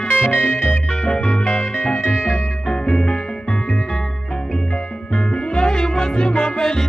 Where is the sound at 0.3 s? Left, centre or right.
Left.